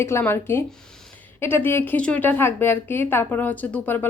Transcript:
দেখলাম আর কি। এটা দিয়ে খিচুড়িটা থাকবে আর কি। তারপরে হচ্ছে দুপুরবেলা।